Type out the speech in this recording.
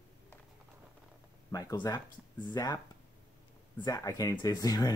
Michael Zap, I can't even say his name right.